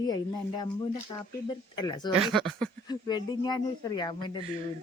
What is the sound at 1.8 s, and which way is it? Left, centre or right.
Speech, centre.